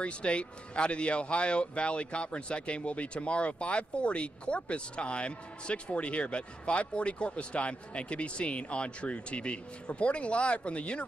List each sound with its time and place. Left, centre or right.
0.0 s speech: left